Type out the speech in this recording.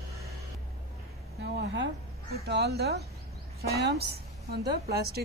Now I have put all the fryums on the plastic.